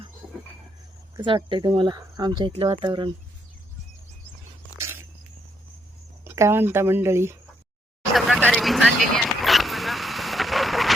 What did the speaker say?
कसं वाटतंय तुम्हाला आमच्या इथलं वातावरण? काय म्हणता मंडळी? अशा प्रकारे मी चाललेली आहे कामाला.